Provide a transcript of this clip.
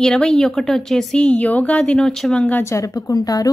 21 వచ్చేసి యోగా దినోత్సవంగా జరుపుకుంటారు.